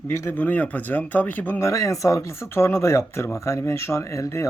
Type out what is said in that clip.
Bir de bunu yapacağım. Tabii ki bunları en sağlıklısı tornada yaptırmak. Hani ben şu an elde